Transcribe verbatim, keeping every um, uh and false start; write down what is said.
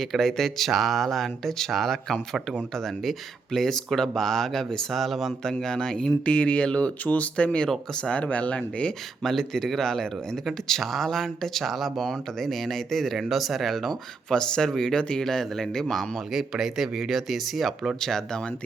ఇక్కడైతే చాలా అంటే చాలా కంఫర్ట్గా ఉంటుందండి. ప్లేస్ కూడా బాగా విశాలవంతంగాన ఇంటీరియల్ చూస్తే మీరు ఒక్కసారి వెళ్ళండి, మళ్ళీ తిరిగి రాలేరు. ఎందుకంటే చాలా అంటే చాలా బాగుంటుంది. నేనైతే ఇది రెండోసారి వెళ్ళడం. ఫస్ట్ సారి వీడియో తీయలేదులేండి మామూలుగా, ఇప్పుడైతే వీడియో తీసి అప్లోడ్ చేద్దామని.